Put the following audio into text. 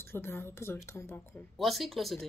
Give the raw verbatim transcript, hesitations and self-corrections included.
Close, I was supposed to return back home. Was he close to the